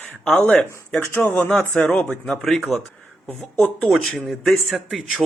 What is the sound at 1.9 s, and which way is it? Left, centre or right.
Speech, centre.